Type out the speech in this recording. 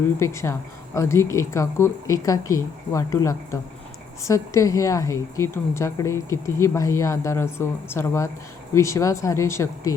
पूर्वीपेक्षा अधिक एकाकी वाटू लागतं. सत्य हे आहे की तुमच्याकडे कितीही बाह्य आधार असो, सर्वात विश्वासार्ह शक्ती.